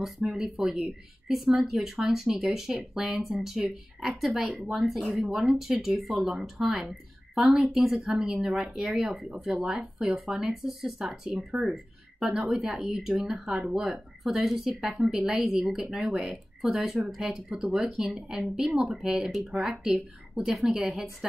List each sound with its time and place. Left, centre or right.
0.0 s speech: centre
9.3 s speech: centre
12.4 s speech: centre